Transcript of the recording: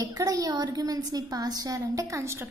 ఎక్కడ ఈ ఆర్గ్యుమెంట్స్ని పాస్ చేయాలంటే కన్స్ట్రక్టర్.